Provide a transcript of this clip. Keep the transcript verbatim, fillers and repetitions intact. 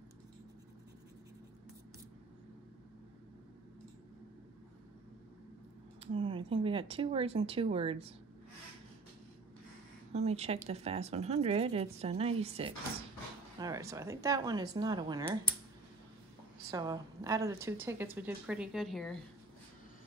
All right, I think we got two words and two words. Let me check the Fast one hundred. It's a ninety-six. All right, so I think that one is not a winner. So out of the two tickets, we did pretty good here.